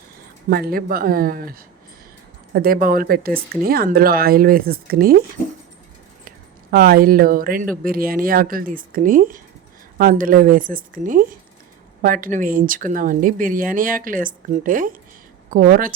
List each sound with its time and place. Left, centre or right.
0.5 s speech: right
6.2 s speech: right